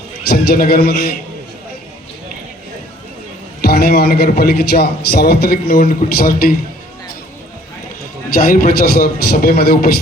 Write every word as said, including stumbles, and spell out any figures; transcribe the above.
संजयनगरमध्ये ठाणे महानगरपालिकेच्या सार्वत्रिक निवडणुकीसाठी जाहीर प्रचार स- सभेमध्ये उपस्थित.